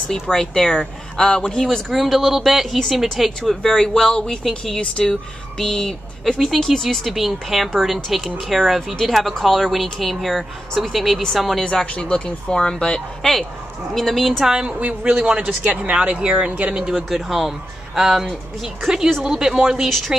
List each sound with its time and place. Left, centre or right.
0.1 s speech: centre
2.0 s speech: centre
4.1 s speech: left
4.4 s speech: centre
4.7 s speech: left
6.3 s speech: centre
11.6 s speech: left
13.2 s speech: centre
14.4 s speech: centre
14.8 s a man's voice: right
15.2 s a man's voice: right
17.1 s speech: centre
19.2 s speech: centre